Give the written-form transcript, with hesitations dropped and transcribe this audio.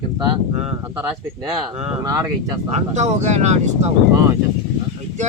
ఇంత అంతా రాసి పెట్టినా నాడగా ఇచ్చేస్తా. అంతా ఒకే నాడు ఇస్తావు. ఇచ్చేస్తా. అయితే.